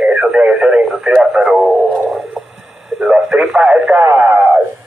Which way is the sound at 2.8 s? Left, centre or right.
Centre.